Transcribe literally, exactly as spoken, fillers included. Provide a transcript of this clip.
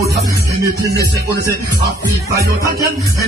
Anything me say, wanna say, I feel fly out again.